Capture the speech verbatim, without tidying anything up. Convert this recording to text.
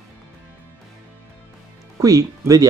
Qui vediamo.